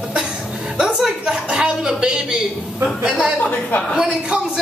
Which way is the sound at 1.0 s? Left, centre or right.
Centre.